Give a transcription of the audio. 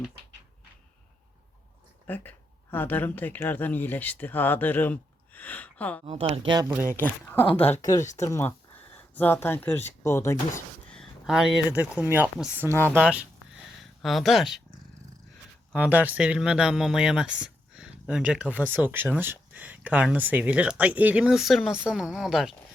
Bak, Hadar'ım tekrardan iyileşti. Hadar'ım. Hadar gel buraya gel. Hadar karıştırma. Zaten karışık bu oda, gir. Her yeri de kum yapmışsın Hadar. Hadar. Hadar sevilmeden mama yemez. Önce kafası okşanır. Karnı sevilir. Ay elimi ısırmasana Hadar.